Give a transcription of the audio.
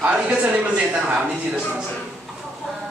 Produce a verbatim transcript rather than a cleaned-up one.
啊，一个是你们简单好，你记得什么事？